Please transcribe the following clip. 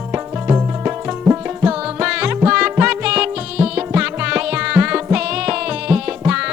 তোমার পকেটে কি টাকা আছে?